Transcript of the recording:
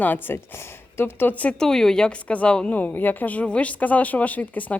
Тобто, цитую, як сказав, ну, я кажу, ви ж сказали, що у вас швидкісна.